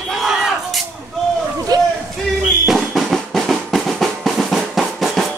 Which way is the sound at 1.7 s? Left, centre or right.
Right.